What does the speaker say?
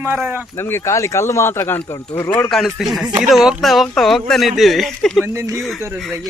ನಮ್ಗೆ ಖಾಲಿ ಕಲ್ಲು ಮಾತ್ರ ಕಾಣ್ತಾ ಉಂಟು, ರೋಡ್ ಕಾಣಿಸ್ತಿಲ್ಲ. ಸೀದಾ ಹೋಗ್ತಾ ಹೋಗ್ತಾ ಹೋಗ್ತಾನೆ ಇದ್ದೀವಿ. ಮೊನ್ನೆ ನೀವು ತೋರಿಸ್ದಾಗೆ.